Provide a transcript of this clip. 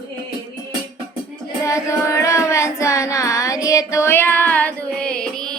जोडव्यांचा नाद येतो या दुहेरी.